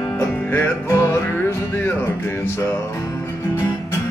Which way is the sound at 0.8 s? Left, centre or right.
Left.